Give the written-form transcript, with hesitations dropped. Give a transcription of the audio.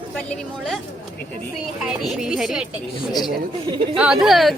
പല്ലവി മോള്, ശ്രീഹരി, ശ്രീഹരി. അത്.